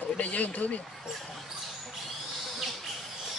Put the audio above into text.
Đểយើងធ្វើវា។